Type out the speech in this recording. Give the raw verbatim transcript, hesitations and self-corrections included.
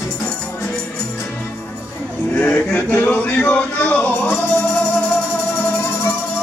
Es que te lo digo yo.